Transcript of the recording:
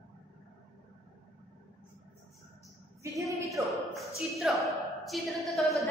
વિદ્યાર્થી મિત્રો, ચિત્ર તો તમે બધા